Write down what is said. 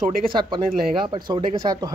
सोडे के साथ पनीर लेगा, बट सोडे के साथ तो।